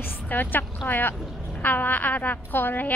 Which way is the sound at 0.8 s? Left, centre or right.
Left.